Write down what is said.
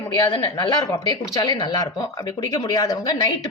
முடியாதுன்னு நல்லா இருக்கும், அப்படியே குடிச்சாலே நல்லா இருக்கும். அப்படி குடிக்க முடியாதவங்க நைட்டு.